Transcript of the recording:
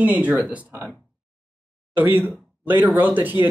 Teenager at this time. So he later wrote that he had